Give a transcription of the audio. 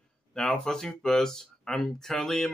Now, first things first, I'm currently in